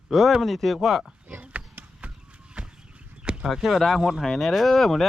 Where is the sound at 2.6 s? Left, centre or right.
Right.